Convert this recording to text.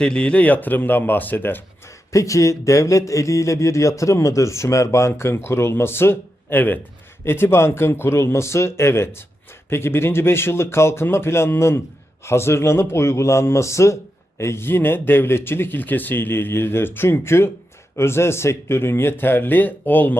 Eliyle yatırımdan bahseder. Peki devlet eliyle bir yatırım mıdır Sümerbank'ın kurulması? Evet. Etibank'ın kurulması? Evet. Peki birinci 5 yıllık kalkınma planının hazırlanıp uygulanması yine devletçilik ilkesiyle ilgilidir. Çünkü özel sektörün yeterli olmaması.